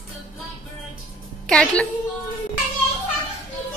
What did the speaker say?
Catla.